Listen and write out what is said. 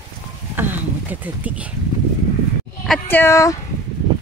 ആ, മുറ്റത്തെത്തി. അച്ചോ.